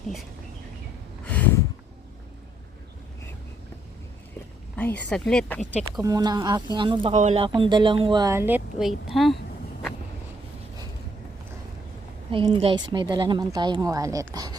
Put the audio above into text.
Ay, saglit. I-check ko muna ang aking ano. Baka wala akong dalang wallet. Wait, ha? Ayun guys, may dala naman tayong wallet.